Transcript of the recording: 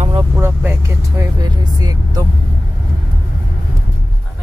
আমরা পুরো প্যাকেট হয়ে বের হয়েছি একদম।